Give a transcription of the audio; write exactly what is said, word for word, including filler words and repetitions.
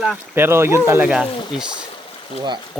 Pero yun talaga is Kuha.